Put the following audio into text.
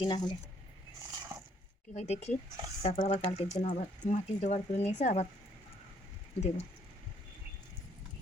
না হলে কী হয় দেখি, তারপর আবার কালকের জন্য আবার মাটি জোগাড় করে নিয়ে এসে আবার দেবো।